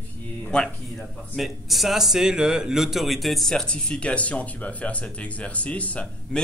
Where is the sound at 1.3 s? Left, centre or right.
Centre.